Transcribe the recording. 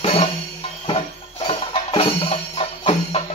(no speech)